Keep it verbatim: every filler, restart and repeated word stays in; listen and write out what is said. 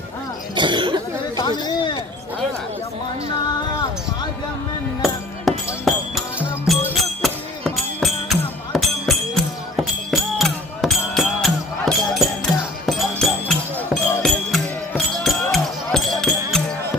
சாமி மன்னா மார்க்கம் என்ன?